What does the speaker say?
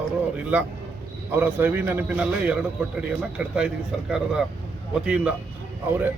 ಅವರಿಲ್ಲ. ಅವರ ಸವಿ ನೆನಪಿನಲ್ಲೇ ಎರಡು ಕೊಠಡಿಯನ್ನು ಕಟ್ತಾ ಇದ್ದೀವಿ ಸರ್ಕಾರದ ವತಿಯಿಂದ. ಅವರೇ.